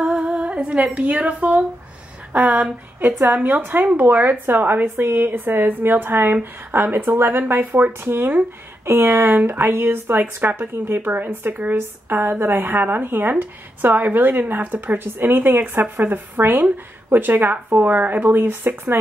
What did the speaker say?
Isn't it beautiful? It's a Mealtime board, so obviously it says Mealtime. It's 11 by 14, and I used like scrapbooking paper and stickers that I had on hand, so I really didn't have to purchase anything except for the frame, which I got for, I believe, $6.99.